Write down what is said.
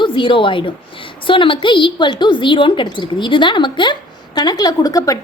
0 ஆகிடும். ஸோ நமக்கு equal to 0ன்னு கிடச்சிருக்குது. இதுதான் நமக்கு கணக்கில் கொடுக்கப்பட்ட.